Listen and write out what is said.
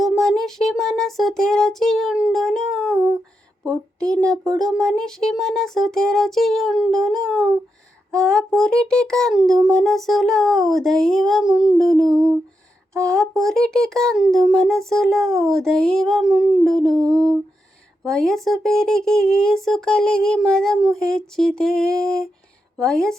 మనిషి మనసు తెరచియుండును, పుట్టినప్పుడు మనిషి మనసు తెరచియుండును. ఆ పురిటి కందు మనసులో దైవముండును, ఆ పురిటి కందు మనసులో దైవముండును. వయసు పెరిగి ఈసు కలిగి మదము హెచ్చితే, వయసు.